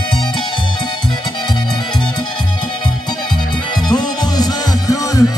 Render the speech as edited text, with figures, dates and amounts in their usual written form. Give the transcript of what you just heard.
To moj Žeja Kralju.